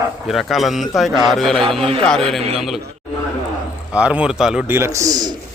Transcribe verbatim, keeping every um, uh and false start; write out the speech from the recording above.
ఈ రకాలంతా ఇక ఆరు వేల ఐదు వందల నుంచి ఆరు వేల ఎనిమిది వందలు. ఆరుమూరు తాలు డీలక్స్.